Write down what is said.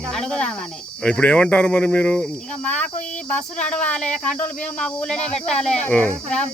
అడుగుదామని. ఇప్పుడు ఏమంటారు మరి మీరు? ఇక మాకు ఈ బస్సు నడవాలి, కంట్రోల్ బియ్యం మా ఊళ్ళోనే పెట్టాలి. గ్రామ.